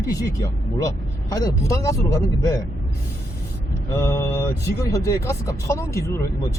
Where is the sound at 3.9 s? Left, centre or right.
Centre.